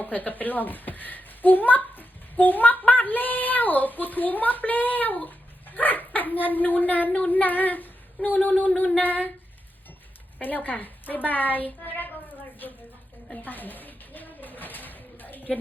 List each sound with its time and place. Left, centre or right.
0.0 s a child's voice: left
10.4 s a child's voice: left
13.4 s a sound: left